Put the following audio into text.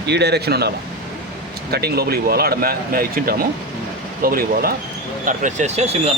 ఈ డైరెక్షన్ ఉండాలి. కటింగ్ లోపలికి పోవాలా. ఆడ ఇచ్చింటాము, లోపలికి పోవాలా. ఆడ ప్రెస్ చేస్తే సిమ్.